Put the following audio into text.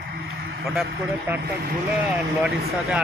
হঠাৎ করে তারটা ঝুলে আর লরির সাথে।